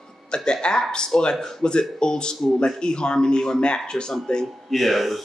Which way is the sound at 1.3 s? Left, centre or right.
Centre.